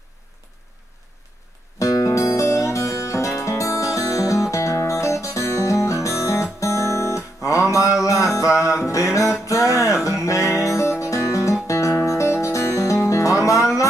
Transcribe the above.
All my life I've been a traveling man. All my life.